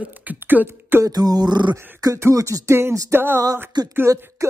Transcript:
Kut, kut, kuthoer. Kuthoertjes dinsdag. Kut, kut, kut.